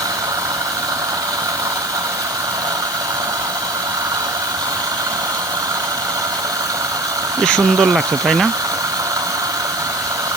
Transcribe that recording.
কি সুন্দর লাগছে, তাই না?